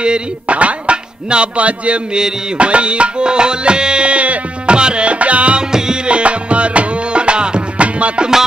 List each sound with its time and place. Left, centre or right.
0.5 s speech: right
2.5 s tabla: right
4.7 s music: right
5.6 s music: right
6.0 s music: right
7.7 s music: right